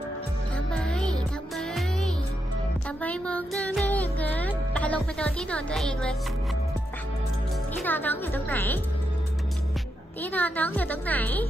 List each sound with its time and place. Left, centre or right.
0.7 s music: centre
7.8 s a woman's voice: centre
10.2 s a woman's voice: centre